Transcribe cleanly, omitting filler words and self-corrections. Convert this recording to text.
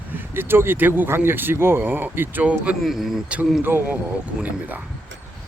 이쪽이 대구광역시고 이쪽은 청도군입니다.